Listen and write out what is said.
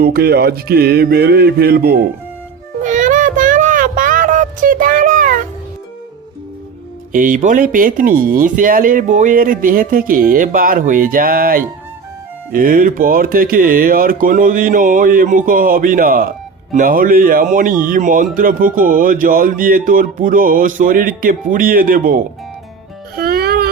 তোকে আজকে মেরেই ফেলবো। দাঁড়া দাঁড়া, বার হচ্ছি, দাঁড়া। এই বলে পেতনি শেয়ালের বউয়ের দেহ থেকে বার হয়ে যায়। এরপর থেকে আর কোনোদিনও এ মুখ হবি না, না হলে এমনই মন্ত্রফুকো জল দিয়ে তোর পুরো শরীরকে পুড়িয়ে দেব। আর।